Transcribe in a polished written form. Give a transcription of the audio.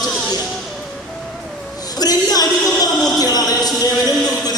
അവരെല്ലാം അനുകമ്പാമൂർത്തികളാണ്. യേശുദേവനും.